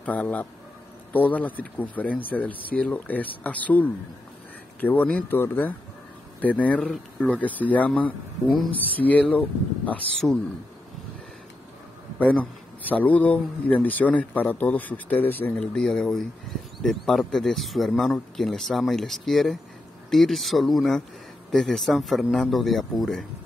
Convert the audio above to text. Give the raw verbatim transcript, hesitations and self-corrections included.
Hasta la, toda la circunferencia del cielo es azul. Qué bonito, ¿verdad? Tener lo que se llama un cielo azul. Bueno, saludos y bendiciones para todos ustedes en el día de hoy, de parte de su hermano quien les ama y les quiere, Tirso Luna, desde San Fernando de Apure.